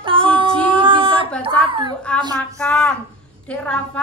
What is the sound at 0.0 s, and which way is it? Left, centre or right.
Female singing, centre.